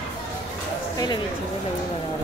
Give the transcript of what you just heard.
கையில் வச்சு.